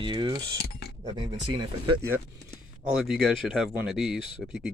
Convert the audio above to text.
Use. I haven't even seen if it fit yet. All of you guys should have one of these. If you could